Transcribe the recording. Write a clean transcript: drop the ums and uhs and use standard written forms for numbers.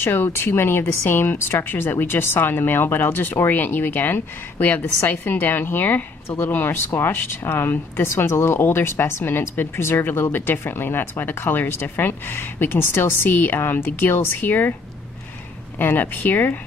Show too many of the same structures that we just saw in the male, but I'll just orient you again. We have the siphon down here. It's a little more squashed. This one's a little older specimen. It's been preserved a little bit differently, and that's why the color is different. We can still see the gills here and up here.